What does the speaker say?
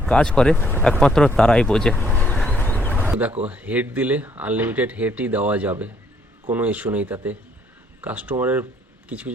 কাজ করে একমাত্র তারাই বোঝে। দেখো, হেড দিলে আনলিমিটেড হেডই দেওয়া যাবে, কোনো ইস্যু নেই তাতে। কাস্টমারের কিছু।